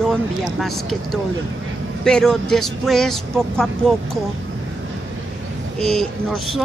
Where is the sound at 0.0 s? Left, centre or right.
Centre.